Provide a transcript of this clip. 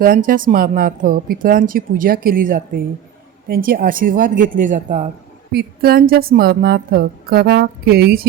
पितरांच्या स्मरणार्थ पितरांची पूजा केली जाते, त्यांचे आशीर्वाद घेतले जातात. पितरांच्या स्मरणार्थ करा केळीची.